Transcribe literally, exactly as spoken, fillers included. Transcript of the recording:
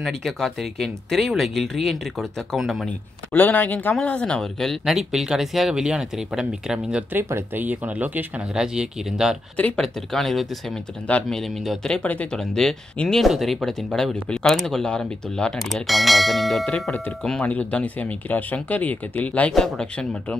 நடிக்க காத்திருக்கேன். திரையுலகில் ரீஎன்ட்ரி கொடுத்த கவுண்டமணி. உலகநாயகன் கமல்ஹாசன் அவர்கள் நடிப்பில் கடைசியாக வெளியான திரைப்படம் விக்ரம். இந்த திரைப்படத்தை இயக்குனர் லோகேஷ் கனகராஜ் இயக்கியிருந்தார். திரைப்படத்திற்கு அனிருத் இசையமைத்திருந்தார். மேலும் இந்த திரைப்படத்தை தொடர்ந்து இந்தியன் டூ திரைப்படத்தின் படப்பிடிப்பில் கலந்து கொள்ள ஆரம்பித்துள்ளார் நடிகர் கமல்ஹாசன். இந்த திரைப்படத்திற்கும் அனிருத் தான் இசையமைக்கிறார். சங்கர் இயக்கத்தில் லைகா புரொடக்ஷன் மற்றும்